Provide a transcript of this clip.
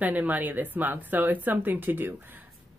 Spending money this month, so it's something to do.